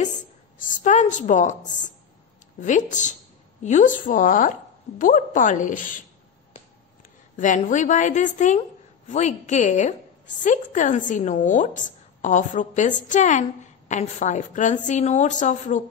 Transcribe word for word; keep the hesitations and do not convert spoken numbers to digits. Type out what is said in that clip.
Sponge box, which used for boot polish. When we buy this thing, we give six currency notes of rupees ten and five currency notes of rupees.